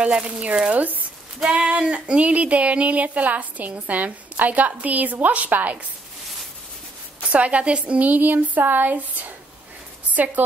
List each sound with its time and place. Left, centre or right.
0.0 s speech: right
0.7 s speech: right
1.5 s speech: right
7.3 s a woman's voice: right